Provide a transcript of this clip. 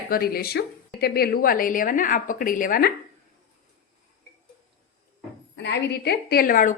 કરી લેશું. રીતે બે લુવા લઈ લેવાના, આ પકડી લેવાના અને આવી રીતે તેલવાળું.